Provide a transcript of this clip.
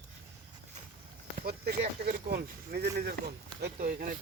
প্রত্যেকে একটা করে কোন, নিজের নিজের কোন। এই তো এখানে।